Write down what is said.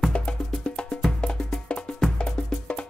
(no speech)